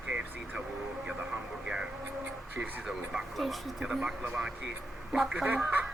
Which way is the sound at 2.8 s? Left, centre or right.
Centre.